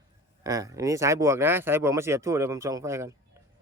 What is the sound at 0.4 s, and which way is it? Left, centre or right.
Speech, centre.